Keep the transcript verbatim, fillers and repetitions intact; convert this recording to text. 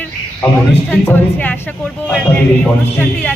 আমরা নিশ্চিতভাবে অনুষ্ঠান চলছে। আশা করব আপনাদের এই এই অনুষ্ঠানটি।